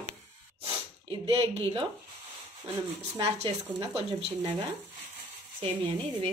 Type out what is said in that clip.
ఇదే గీలో మనం స్మాష్ చేసుకుందాం కొంచెం చిన్నగా సేమియాని. ఇది.